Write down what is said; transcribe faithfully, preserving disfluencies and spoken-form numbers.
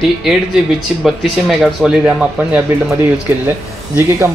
Eight जी बीची बत्तीसशे मेगाहर्ट्झवाली RAM आपण या बिल्डमध्ये यूज केलेली आहे, जी की.